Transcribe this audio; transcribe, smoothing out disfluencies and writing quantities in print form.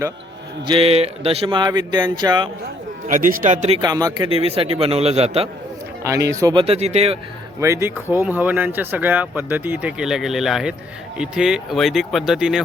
जे दशमहाविद्यांच्या अधिष्ठात्री कामाख्या देवीसाठी बनवलं जातं आणि सोबतच इथे वैदिक होम हवनांच्या सगळ्या पद्धती इथे केल्या गेलेल्या आहेत. इथे वैदिक पद्धतीने.